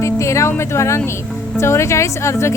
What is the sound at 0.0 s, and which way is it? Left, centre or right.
Music, left.